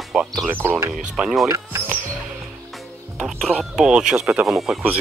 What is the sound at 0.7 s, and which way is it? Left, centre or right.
Speech, right.